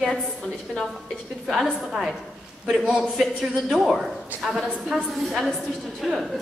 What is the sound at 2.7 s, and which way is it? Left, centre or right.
A woman's voice, centre.